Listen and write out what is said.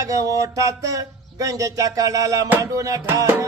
ओठात गंगेच्या कडाला मांडून ठाण.